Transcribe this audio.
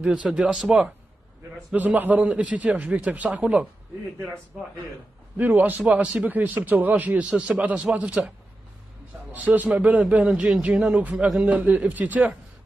دير على الصباح، لازم نحضر الافتتاح. واش بيك بصح ولا؟ إيه دير على الصباح. إيه ديروا على الصباح، على السي بكري السبته والغاشي 7 تاع الصباح تفتح. ان شاء الله. اسمع باه نجي هنا نوقف معاك الافتتاح.